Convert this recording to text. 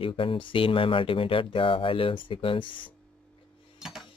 You can see in my multimeter the high level sequence.